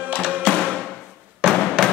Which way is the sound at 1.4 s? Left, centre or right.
Centre.